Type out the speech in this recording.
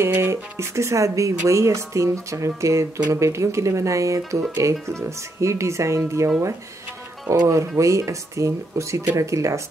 इसके साथ भी वही आस्तीन के दोनों बेटियों के लिए बनाए हैं, तो एक ही डिज़ाइन दिया हुआ है और वही आस्तीन उसी तरह की।